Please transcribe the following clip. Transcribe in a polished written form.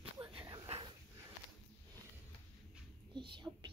With him. He's so